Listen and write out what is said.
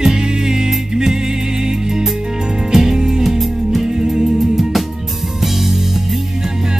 Ég még, él még. Minden.